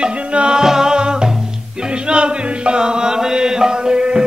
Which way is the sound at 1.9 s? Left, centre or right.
Right.